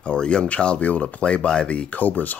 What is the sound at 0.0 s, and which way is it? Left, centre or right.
Speech, left.